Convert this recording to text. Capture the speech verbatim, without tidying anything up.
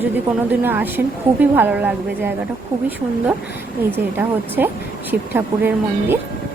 যদি কোনো দিনও আসেন, খুবই ভালো লাগবে, জায়গাটা খুবই সুন্দর। এই যে এটা হচ্ছে শিব ঠাকুরের মন্দির।